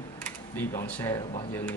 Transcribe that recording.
Digital Share របស់យើង។